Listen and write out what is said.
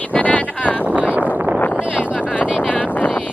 ก็ได้นะคะหอยมันเหนื่อยกว่าหาในน้ำทะเล